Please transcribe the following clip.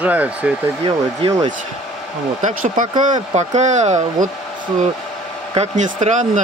Все это дело делать. Вот. Так что пока вот, как ни странно,